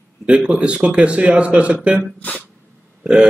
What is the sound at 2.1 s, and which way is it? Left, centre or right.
Speech, left.